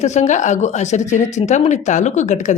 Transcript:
ಸಂಘ ಹಾಗೂ ಹಸಿರು ಸೇನೆ ಚಿಂತಾಮಣಿ ತಾಲೂಕು ಘಟಕದ.